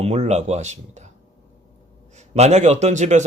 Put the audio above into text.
머물라고 하십니다. 만약에 어떤 집에서